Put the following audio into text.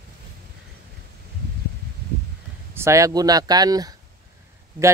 Saya gunakan.